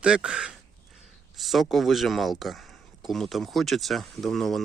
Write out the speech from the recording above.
Так, соковижималка. Кому там хочеться, давно вона.